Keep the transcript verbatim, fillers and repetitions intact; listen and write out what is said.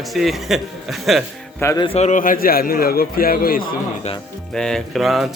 역시 다들 서로 하지 않으려고 피하고 있습니다. 네, 그런.